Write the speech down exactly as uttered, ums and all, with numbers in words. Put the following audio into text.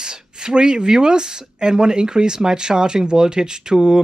Three viewers and want to increase my charging voltage to